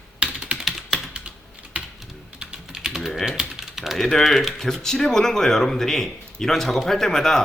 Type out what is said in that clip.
UL. 자, 얘들 계속 칠해보는 거예요. 여러분들이 이런 작업할 때마다.